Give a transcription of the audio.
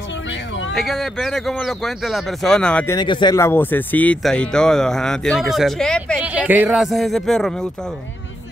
Es que depende cómo lo cuente la persona, va. Tiene que ser la vocecita y todo, ajá, tiene que ser. Chepe, Chepe. ¿Qué raza es ese perro? Me ha gustado.